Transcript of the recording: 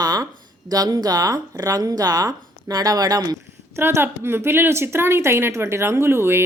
గంగా, రంగా, నడవడం. తర్వాత పిల్లలు చిత్రానికి తగినటువంటి రంగులు.